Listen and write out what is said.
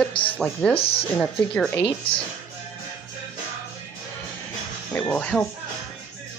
Hips like this in a figure eight. It will help.